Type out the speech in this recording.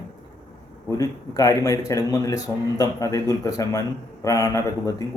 ഒരു കാര്യമായിട്ട് ചിലവും വന്നില്ല. സ്വന്തം, അതായത് ദുൽഖർ സൽമാനും റാണ രഘുപതിയും.